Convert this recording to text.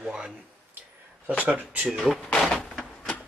1. So let's go to 2.